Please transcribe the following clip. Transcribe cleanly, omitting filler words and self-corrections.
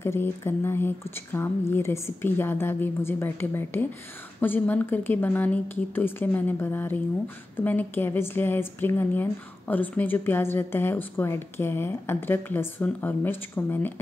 करे करना है कुछ काम, ये रेसिपी याद आ गई मुझे बैठे बैठे, मुझे मन करके बनाने की, तो इसलिए मैंने बना रही हूँ। तो मैंने कैबेज लिया है, स्प्रिंग अनियन, और उसमें जो प्याज रहता है उसको ऐड किया है। अदरक, लहसुन और मिर्च को मैंने।